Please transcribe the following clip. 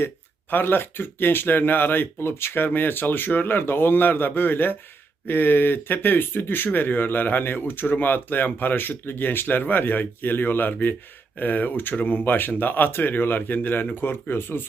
Parlak Türk gençlerini arayıp bulup çıkarmaya çalışıyorlar da onlar da böyle tepe üstü düşüveriyorlar. Hani uçuruma atlayan paraşütlü gençler var ya, geliyorlar bir uçurumun başında at veriyorlar kendilerini, korkuyorsun.